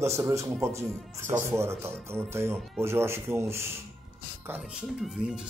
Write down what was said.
Das cervejas que não podem ficar fora e tal. Então eu tenho, hoje eu acho que uns, cara, uns 120,